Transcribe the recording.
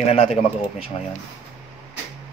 Tingnan natin kung mag-open siya ngayon.